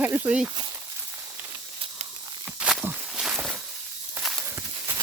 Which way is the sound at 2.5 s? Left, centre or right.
Centre.